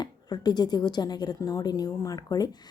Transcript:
ರೊಟ್ಟಿ ಜೊತೆಗೂ ಚೆನ್ನಾಗಿರುತ್ತೆ ನೋಡಿ, ನೀವು ಮಾಡ್ಕೊಳ್ಳಿ.